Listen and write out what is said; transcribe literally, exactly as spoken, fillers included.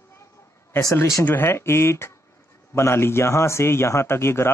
Acceleration जो है eight बना ली, यहां से यहां तक ये ग्राफ।